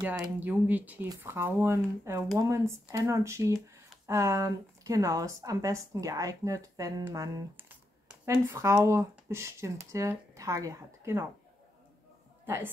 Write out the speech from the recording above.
Ein Yogi-Tee Frauen, Woman's Energy. Genau, ist am besten geeignet, wenn Frau bestimmte Tage hat. Genau. Da ist